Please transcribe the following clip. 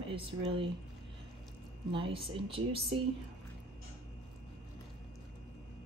It's really nice and juicy.